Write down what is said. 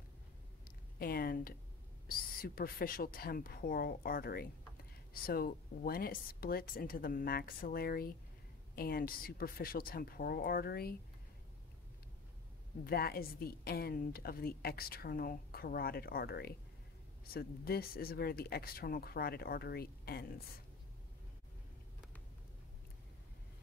And superficial temporal artery. So when it splits into the maxillary and superficial temporal artery, that is the end of the external carotid artery. So this is where the external carotid artery ends.